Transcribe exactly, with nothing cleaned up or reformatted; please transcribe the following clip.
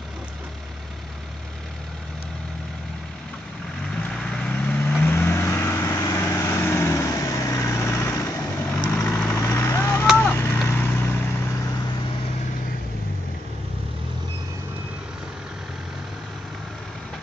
Bravo!